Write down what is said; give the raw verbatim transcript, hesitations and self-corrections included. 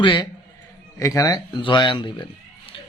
এখানে জয়েন দিবেন।